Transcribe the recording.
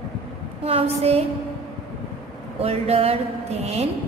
શું આવશે? Older than.